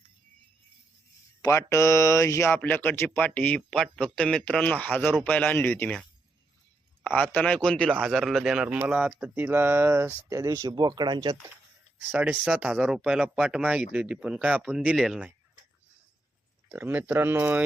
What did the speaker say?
पाट ही आपल्याकडची पाट, ही पाट फक्त मित्रांनो 1000 रुपयाला आणली होती म्या. आता नाही कोण तिला हजाराला देणार मला. आता तिला त्या दिवशी बोकडांच्यात 7,500 रुपयाला पाट मागितली होती, पण काय आपण दिलेलं नाही. तर मित्रांनो.